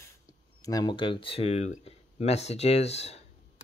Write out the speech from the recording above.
And then we'll go to messages.